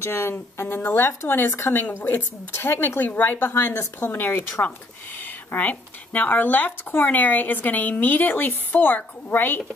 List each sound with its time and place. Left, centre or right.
0.0 s speech: left